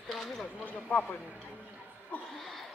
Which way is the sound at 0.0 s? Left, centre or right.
Centre.